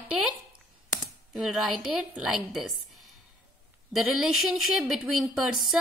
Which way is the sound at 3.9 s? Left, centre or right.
Centre.